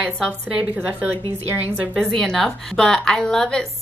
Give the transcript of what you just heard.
Itself today because I feel like these earrings are busy enough, but I love it.